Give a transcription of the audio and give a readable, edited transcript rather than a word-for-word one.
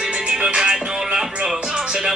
Didn't even write no love lost. Said I.